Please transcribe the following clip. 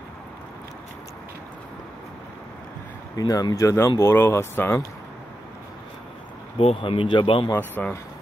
Ин ҳаминҷодам боров ҳастанд, бо ҳаминҷабам ҳастанд.